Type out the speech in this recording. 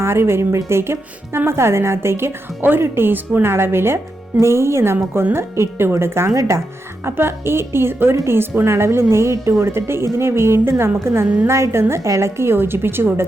മാറി വരുമ്പോഴത്തേക്കും നമുക്കതിനകത്തേക്ക് 1 ടീസ്പൂൺ അളവിൽ നെയ്യ് നമുക്കൊന്ന് ഇട്ട് കൊടുക്കാം കേട്ടോ. അപ്പോൾ ഈ 1 ടീസ്പൂൺ അളവിൽ നെയ്യ് ഇട്ട് കൊടുത്തിട്ട് ഇതിനെ വീണ്ടും നമുക്ക് നന്നായിട്ടൊന്ന് ഇളക്കി യോജിപ്പിച്ച് കൊടുക്കാം.